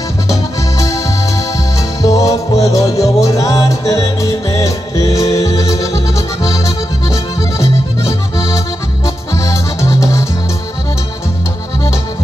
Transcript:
No puedo yo borrarte de mi mente.